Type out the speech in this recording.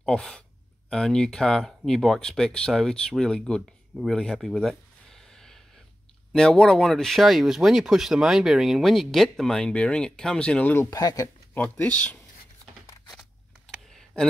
Off new car, new bike spec, so it's really good. We're really happy with that. Now what I wanted to show you is when you push the main bearing in, when you get the main bearing, it comes in a little packet like this, and